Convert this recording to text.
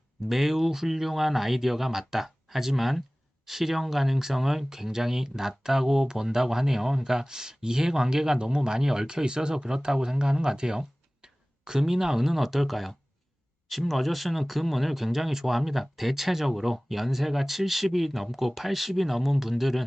매우 훌륭한 아이디어가 맞다. 하지만 실현 가능성은 굉장히 낮다고 본다고 하네요. 그러니까 이해관계가 너무 많이 얽혀 있어서 그렇다고 생각하는 것 같아요. 금이나 은은 어떨까요? 짐 로저스는 금, 은을 굉장히 좋아합니다. 대체적으로 연세가 70이 넘고 80이 넘은 분들은